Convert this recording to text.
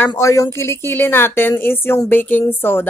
Or yung kilikili natin is yung baking soda.